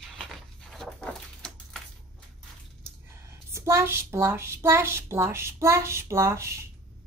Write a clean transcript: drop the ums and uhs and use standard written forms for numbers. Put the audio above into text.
Splash, splosh, splash, splosh, splash, splosh.